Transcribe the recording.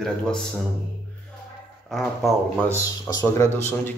Graduação. Ah, Paulo, mas a sua graduação é de